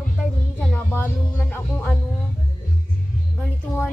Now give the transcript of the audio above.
Tayo minsan nabalon man akong ano. Ganito nga.